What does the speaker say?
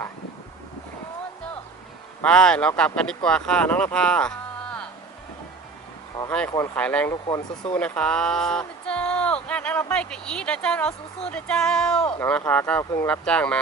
โอ้เจ้า ไปเรากลับกันดีกว่าค่ะน้องนภา ขอให้คนขายแรงทุกคนสู้ๆนะคะ สู้นะเจ้า งานอะไรไปก็อีนะเจ้าเราสู้ๆนะเจ้า น้องนภาก็เพิ่งรับจ้างมา